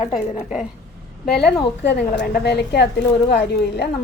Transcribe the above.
കേട്ടോ. ഇതിനൊക്കെ വില നോക്കുക നിങ്ങൾ, വേണ്ട വിലയ്ക്കകത്തിൽ ഒരു കാര്യവും ഇല്ല.